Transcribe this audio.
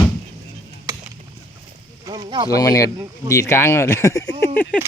ลงมันก็ดีดค้างแล้ว